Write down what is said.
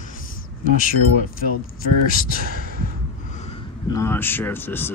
Not sure what filled first. Not sure if this